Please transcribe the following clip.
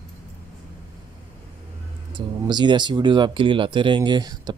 तो मज़ीद ऐसी वीडियोज़ आपके लिए लाते रहेंगे। तब।